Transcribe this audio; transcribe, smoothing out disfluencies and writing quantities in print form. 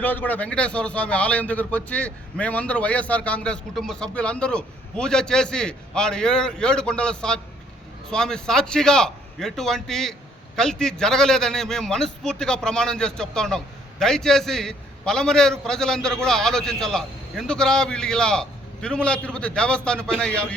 ఈరోజు కూడా వెంకటేశ్వర స్వామి ఆలయం దగ్గరకు వచ్చి మేమందరూ వైఎస్ఆర్ కాంగ్రెస్ కుటుంబ సభ్యులందరూ పూజ చేసి ఆడ ఏడు కొండల స్వామి సాక్షిగా ఎటువంటి కల్తీ జరగలేదని మేము మనస్ఫూర్తిగా ప్రమాణం చేసి చెప్తా ఉన్నాం. దయచేసి పలమనేరు ప్రజలందరూ కూడా ఆలోచించాల, ఎందుకురా వీళ్ళు ఇలా తిరుమల తిరుపతి దేవస్థానం పైన.